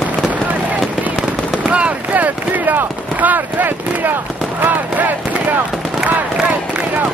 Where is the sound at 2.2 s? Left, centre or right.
Right.